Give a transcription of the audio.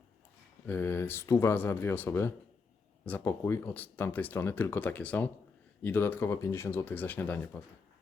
Stówa za dwie osoby, za pokój od tamtej strony, tylko takie są. I dodatkowo 50 zł za śniadanie płatne.